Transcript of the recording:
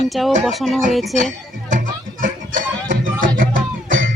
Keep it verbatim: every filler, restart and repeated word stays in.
টাও বসানো হয়েছে।